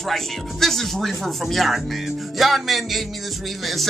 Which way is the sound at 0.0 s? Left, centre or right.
Centre.